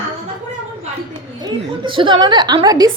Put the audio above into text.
শুধু আমরা।